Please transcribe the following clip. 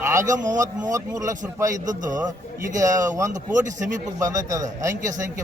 ಆಗ 30-33 ಲಕ್ಷ ರೂಪಾಯಿ ಇದ್ದದ್ದು ಈಗ 1 ಕೋಟಿ ಸಮೀಪಕ್ಕೆ ಬಂದೈತೆ. ಅದು ಅಂಕೆ ಸಂಖ್ಯೆ.